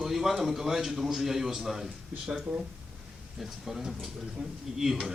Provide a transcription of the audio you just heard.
Івана Миколаївича, тому що я його знаю. І ще кого? Я це пори не було. Ігоря.